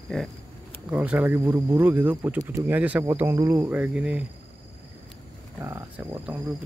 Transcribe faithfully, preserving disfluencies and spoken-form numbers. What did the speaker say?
Ya, kalau saya lagi buru-buru gitu, pucuk-pucuknya aja saya potong dulu kayak gini. Nah, saya potong dulu.